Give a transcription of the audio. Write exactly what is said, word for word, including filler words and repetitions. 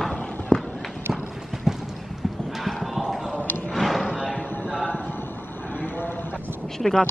Should have got